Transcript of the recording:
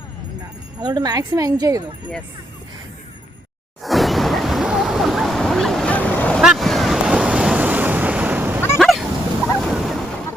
അതുകൊണ്ട് maximum enjoy ചെയ്തു. Yes.